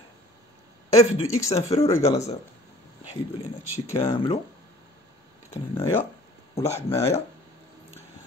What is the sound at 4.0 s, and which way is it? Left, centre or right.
Speech, left.